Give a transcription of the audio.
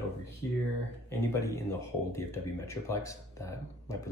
Over here, anybody in the whole DFW Metroplex that might be